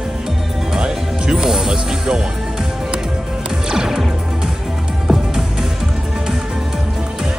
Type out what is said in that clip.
All right, two more. Let's keep going.